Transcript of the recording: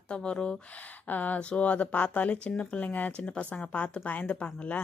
வரும். ஸோ அதை பார்த்தாலே சின்ன பிள்ளைங்க, சின்ன பசங்க பார்த்து பயந்துப்பாங்கள்ல.